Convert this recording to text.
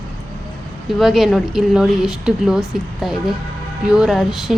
ಇವಾಗೇ ನೋಡಿ, ಇಲ್ಲಿ ನೋಡಿ ಎಷ್ಟು ಗ್ಲೋ ಸಿಗ್ತಾ ಇದೆ. ಪ್ಯೂರ್ ಅರಿಶಿನ.